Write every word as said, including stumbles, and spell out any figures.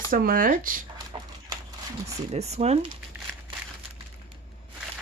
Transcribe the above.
So much. Let's see this one.